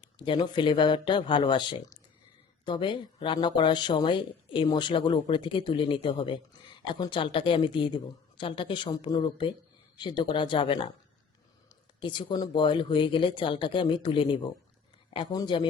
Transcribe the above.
যেন ফ্লেভারটা ভালো আসে। তবে রান্না করার সময় এই মশলাগুলো উপরে থেকে তুলে নিতে হবে। এখন চালটাকে আমি দিয়ে দিব। চালটাকে সম্পূর্ণরূপে সিদ্ধ করা যাবে না। কিছুক্ষণ বয়েল হয়ে গেলে চালটাকে আমি তুলে নিব। এখন যে আমি